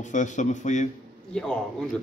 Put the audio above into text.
First summer for you? Yeah, oh, 100.